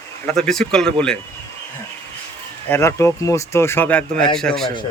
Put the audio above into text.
এটা তো biscuit colour বলে। এটা টোপ মুস্ত সব একদম 100 100।